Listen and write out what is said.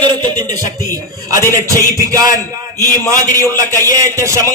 മതേതരത്വത്തിന്റെ ശക്തി. അതിനെ ക്ഷയിപ്പിക്കാൻ ഈ മാതിരിയുള്ള കയ്യേറ്റ ശ്രമം.